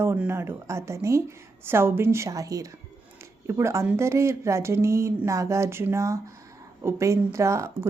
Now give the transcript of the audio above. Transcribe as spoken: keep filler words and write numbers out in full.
ఉన్నాడు. అతనే సౌబిన్ షాహిర్. ఇప్పుడు అందరి రజనీ, నాగార్జున, ఉపేంద్ర.